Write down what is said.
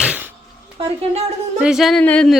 പറിക്കണ്ട അവിടെ നിന്ന്. നിഷാൻ എന്നെ.